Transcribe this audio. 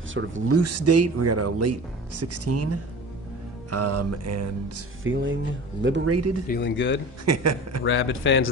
Sort of loose date. We got a late 16. And feeling liberated. Feeling good. Rabid fans of